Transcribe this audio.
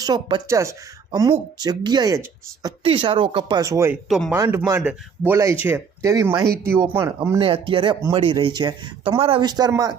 50 અમુક જગ્યાએ જ અતિ સારો કપાસ હોય તો માંડ માંડ બોલાય છે તેવી માહિતીઓ પણ અમને અત્યારે મળી રહી છે. તમારા વિસ્તારમાં.